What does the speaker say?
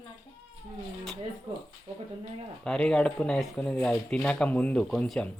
వేసుకో, ఒకటి ఉన్నది కదా. పరిగడుపున వేసుకునేది కాదు, తినక ముందు కొంచెం.